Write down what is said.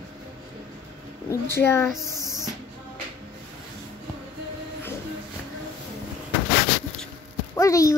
Just where do you